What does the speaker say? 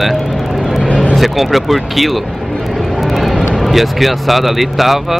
Né? Você compra por quilo. E as criançadas ali tava.